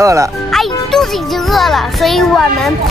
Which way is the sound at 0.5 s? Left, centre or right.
Centre.